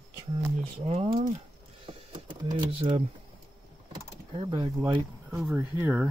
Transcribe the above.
Turn this on. There's a airbag light over here.